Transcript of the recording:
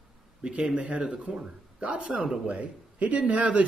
became the head of the corner. God found a way. He didn't have the